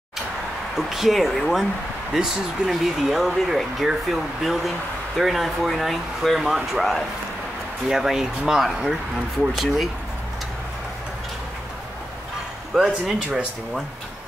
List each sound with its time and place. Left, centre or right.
0.7 s speech: centre
12.7 s speech: centre